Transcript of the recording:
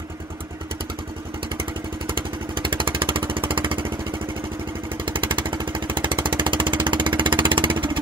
(no speech)